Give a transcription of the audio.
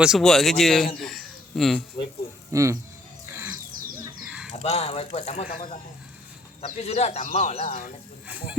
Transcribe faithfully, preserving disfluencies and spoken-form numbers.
Lepas tu buat kerja. Hmm. Wiper. Hmm. Abang, wiper tak mau, tak mau, tak mau. Tapi sudah tak mau lah. Orang tak mau.